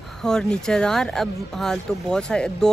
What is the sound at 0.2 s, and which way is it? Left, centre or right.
Speech, centre.